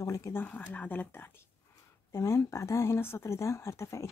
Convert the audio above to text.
شغل كده على العدالة بتاعتي. تمام. بعدها هنا السطر ده هرتفع.